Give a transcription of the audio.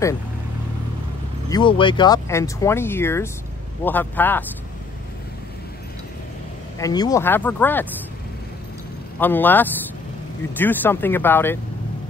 You will wake up and 20 years will have passed. And you will have regrets unless you do something about it.